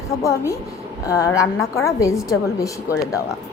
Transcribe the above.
দেখাবো আমি রান্না করা ভেজিটেবল বেশি করে দেওয়া।